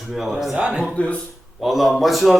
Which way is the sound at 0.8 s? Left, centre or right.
Left.